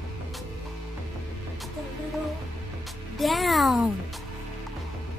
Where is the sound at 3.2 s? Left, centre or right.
Centre.